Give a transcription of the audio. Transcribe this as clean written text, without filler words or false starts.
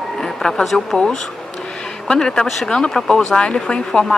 Para fazer o pouso. Quando ele estava chegando para pousar, ele foi informado.